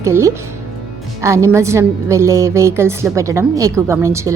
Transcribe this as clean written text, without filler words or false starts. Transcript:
వెళ్ళి నిమజ్జనం వెళ్ళే వెహికల్స్లో పెట్టడం ఎక్కువ గమనించగలం.